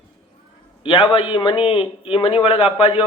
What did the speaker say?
ಯಾವ ಈ ಮನಿ ಒಳಗೆ ಅಪ್ಪಾಜಿ.